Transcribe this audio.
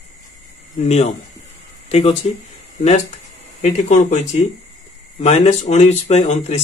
ନିୟମ। ଠିକ ଅଛି। ନେକ୍ସଟ ଏଇଠି କଣ କହିଛି? -19/29।